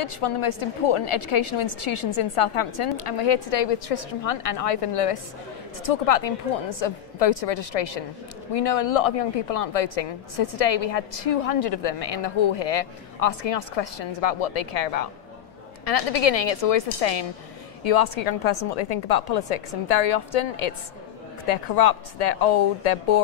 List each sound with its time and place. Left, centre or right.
0.2 s a woman's voice: left